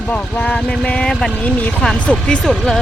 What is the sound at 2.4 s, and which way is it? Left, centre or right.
Speech, centre.